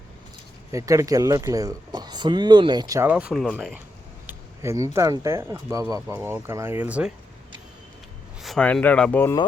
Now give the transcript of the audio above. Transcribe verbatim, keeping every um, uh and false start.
ఎక్కడికి వెళ్ళట్లేదు. ఫుల్ ఉన్నాయి, చాలా ఫుల్ ఉన్నాయి. ఎంత అంటే బాబా బాబా, ఒక నాకు తెలిసి five hundred above.